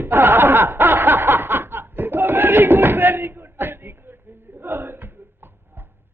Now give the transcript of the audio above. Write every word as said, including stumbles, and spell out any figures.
Very good, very good, very good.